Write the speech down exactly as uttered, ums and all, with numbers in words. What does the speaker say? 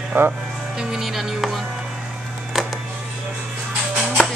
Uh. Then we need a new one.